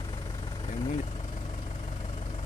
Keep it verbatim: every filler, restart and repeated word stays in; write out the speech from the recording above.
Impungenge.